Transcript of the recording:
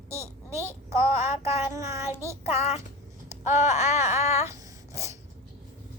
อิริกออากานาลิกา ออาอา